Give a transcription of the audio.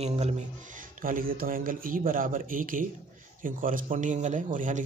Angle में। तो यहाँ लिख देता हूँ एंगल ई बराबर ए के कॉरस्पॉन्डिंग एंगल है, और यहाँ लिख।